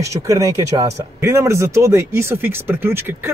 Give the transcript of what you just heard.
Kar nekaj časa. Gre namreč za to, da je Isofix priključke kar